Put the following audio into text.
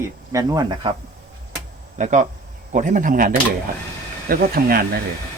Manual นะครับ แล้วก็กดให้มันทำงานได้เลยครับ แล้วก็ทำงานได้เลยครับ